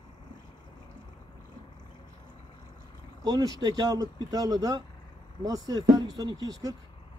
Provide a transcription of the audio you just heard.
13 dekarlık bir tarlada Massey Ferguson 240.